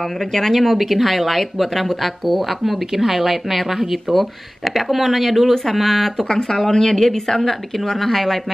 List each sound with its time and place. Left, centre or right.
0.3 s speech: centre
6.2 s speech: centre